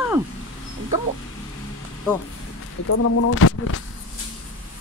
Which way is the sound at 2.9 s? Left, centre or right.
Left.